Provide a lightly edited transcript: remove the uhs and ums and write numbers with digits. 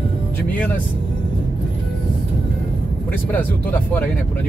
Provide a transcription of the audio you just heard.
De Minas, por esse Brasil toda fora aí, né? Por onde